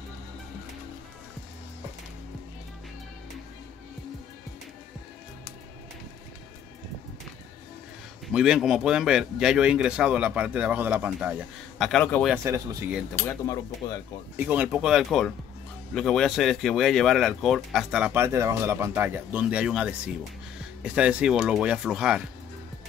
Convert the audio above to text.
Muy bien, como pueden ver, ya yo he ingresado a la parte de abajo de la pantalla. Acá lo que voy a hacer es lo siguiente: voy a tomar un poco de alcohol. Y con el poco de alcohol, lo que voy a hacer es que voy a llevar el alcohol hasta la parte de abajo de la pantalla, donde hay un adhesivo. Este adhesivo lo voy a aflojar.